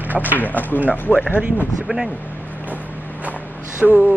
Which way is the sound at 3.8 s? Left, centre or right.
Right.